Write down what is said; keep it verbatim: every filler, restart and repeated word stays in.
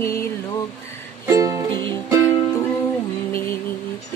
Ilog, hindi.